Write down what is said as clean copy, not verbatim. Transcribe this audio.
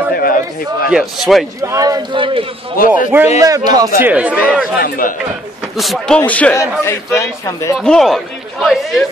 Yeah, sweet. What? We're allowed past here. This is bullshit. Ethan, come back. What?